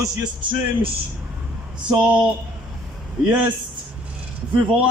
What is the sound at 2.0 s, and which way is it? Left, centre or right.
Speech, centre.